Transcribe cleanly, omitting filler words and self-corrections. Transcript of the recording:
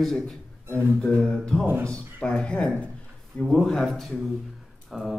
Music and the tones by hand, you will have to.